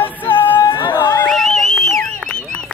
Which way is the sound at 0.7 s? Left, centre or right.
Left.